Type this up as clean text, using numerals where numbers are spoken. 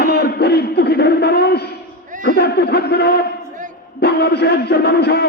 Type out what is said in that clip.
আমার গরিব দুঃখী গরিব মানুষ ক্ষুধার্ত থাকবে না। বাংলাদেশের একজন মানুষ।